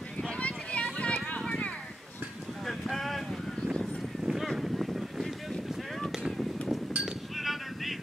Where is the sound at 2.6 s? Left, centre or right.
Centre.